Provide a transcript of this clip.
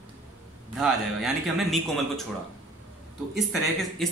धा आ जाएगा, यानी कि हमने नी कोमल को छोड़ा। तो इस